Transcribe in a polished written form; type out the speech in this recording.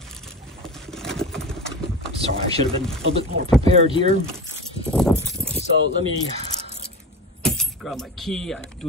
Sorry, I should have been a bit more prepared here. So let me grab my key. I do